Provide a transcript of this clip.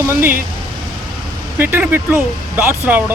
మంది పెట్టిన బిట్లు డాట్స్ రావడం.